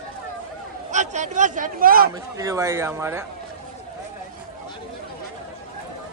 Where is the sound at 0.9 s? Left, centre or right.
Right.